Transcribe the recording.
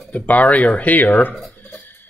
The barrier here.